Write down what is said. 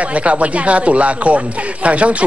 กนะครับวันที่ 5 ตุลาคม ทางช่อง